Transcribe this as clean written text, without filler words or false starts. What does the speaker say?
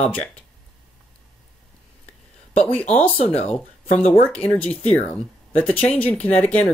Object. But we also know from the work energy theorem that the change in kinetic energy